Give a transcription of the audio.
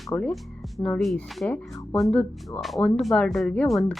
ನೋಡಿ, ಇಷ್ಟೇ. ಒಂದು ಒಂದು ಬಾರ್ಡರ್ಗೆ ಒಂದು.